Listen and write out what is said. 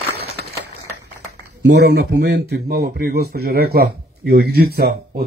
Moram napomenuti, malo prije gospođa rekla, Ilidžica od